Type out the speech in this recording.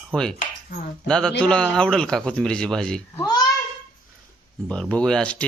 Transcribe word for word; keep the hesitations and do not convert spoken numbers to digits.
होय. हा. दादा, तुला आवडेल का कोथिंबीरीची भाजी? बरं, बघूया आज.